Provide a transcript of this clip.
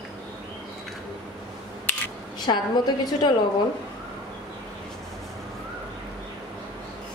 স্বাদ মতো কিছুটা লবণ।